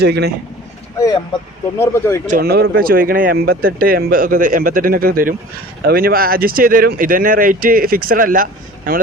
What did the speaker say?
ചോദിക്കണേ? 90 രൂപ ചോദിക്കണേ. 90 റുപ്യ ചോദിക്കണേ. 88, 80 88-നൊക്കെ തരും. അത് പിന്നെ അഡ്ജസ്റ്റ് ചെയ്ത് തരും. ഇത് തന്നെ റേറ്റ് ഫിക്സഡ് അല്ല. നമ്മൾ.